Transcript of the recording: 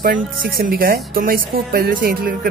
1.6 MB का है, तो मैं इसको पहले से इंस्टॉल।